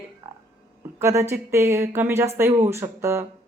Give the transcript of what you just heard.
कदाचित ते कमी जास्तही होऊ शकतं.